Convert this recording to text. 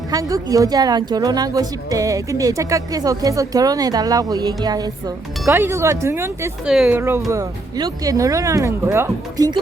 한국 여자랑 결혼하고 싶대. 근데 착각해서 계속 결혼해 달라고 얘기했어. 가이드가 2명 됐어요, 여러분. 이렇게 늘어나는 거야? 핑크.